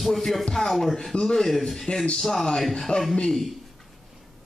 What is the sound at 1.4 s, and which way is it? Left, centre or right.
Speech, centre.